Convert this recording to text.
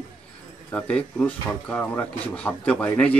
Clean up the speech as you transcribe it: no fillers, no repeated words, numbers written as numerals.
তাতে কোনো সরকার আমরা কিছু ভাবতে পারি না যে।